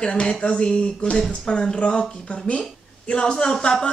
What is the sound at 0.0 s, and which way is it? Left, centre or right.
Speech, left.